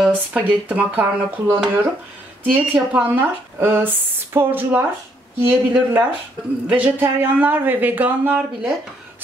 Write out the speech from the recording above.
Spagetti makarna kullanıyorum. Diyet yapanlar, sporcular yiyebilirler. Vejeteryanlar ve veganlar bile.